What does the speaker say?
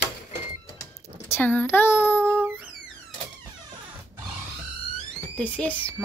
Ta-da! This is